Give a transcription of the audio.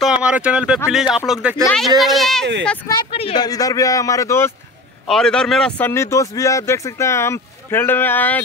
तो हमारे चैनल पे प्लीज आप लोग देखते रहिए, सब्सक्राइब करिए। इधर भी है हमारे दोस्त और इधर मेरा सन्नी दोस्त भी है। देख सकते हैं हम फील्ड में आए हैं।